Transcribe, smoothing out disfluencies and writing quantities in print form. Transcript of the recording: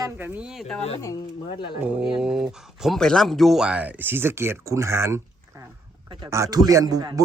ยนก็มีแต่ว่ามันแห่งเมิดแล้วล่ะ โอ้ ทุเรียน ผมไปล่ำอยู่ศรีสะเกษขุนหาร ค่ะก็จะ ทุเรียน